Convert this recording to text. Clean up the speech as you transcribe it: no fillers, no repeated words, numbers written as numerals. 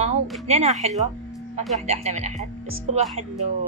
هو اثنينها حلوة، ما في واحدة أحلى من أحد، بس كل واحد له.